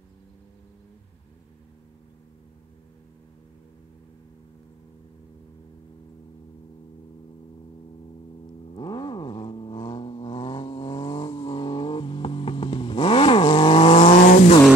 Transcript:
(no speech)